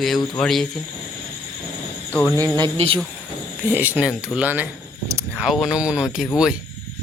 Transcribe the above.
એવું વાળીએથી તો નીણ નાખી દઈશું ભેંસને ને ધૂલાને. આવો નમૂનો કંઈક હોય.